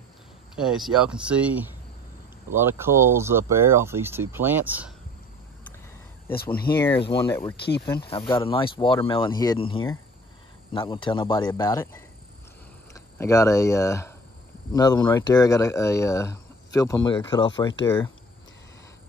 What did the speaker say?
Okay, so y'all can see a lot of culls up there off these two plants. This one here is one that we're keeping. I've got a nice watermelon hidden here. I'm not gonna tell nobody about it. I got a another one right there. I got a field pumpkin I cut off right there.